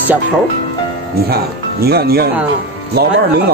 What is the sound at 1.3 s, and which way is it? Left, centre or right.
Speech, right.